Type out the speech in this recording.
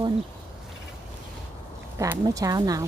น อากาศเมื่อเช้าหนาว